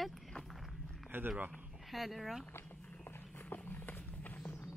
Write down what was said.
Hedera. Hedera.